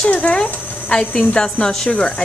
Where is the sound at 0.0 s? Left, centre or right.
Left.